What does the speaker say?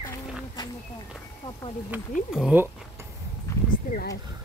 नेपालमा त सप्परी दिन्थ्यो। हो। त्यस्तै लाग्यो।